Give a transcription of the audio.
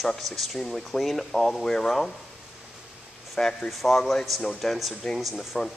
Truck is extremely clean all the way around. Factory fog lights, no dents or dings in the front